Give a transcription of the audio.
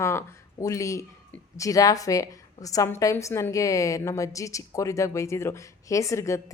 ಹುಲಿ, giraffe. Sometimes ನನಗೆ ನಮ್ಮ ಅಜ್ಜಿ ಚಿಕ್ಕೋರಿದ್ದಾಗ ಬೈತಿದ್ರು, ಹೇಸರಗತ್ತೆ.